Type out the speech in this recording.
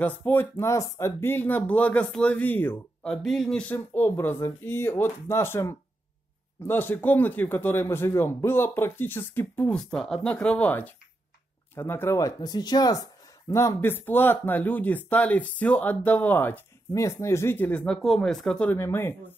Господь нас обильно благословил, обильнейшим образом. И вот в нашей комнате, в которой мы живем, было практически пусто. Одна кровать. Одна кровать. Но сейчас нам бесплатно люди стали все отдавать. Местные жители, знакомые, с которыми мы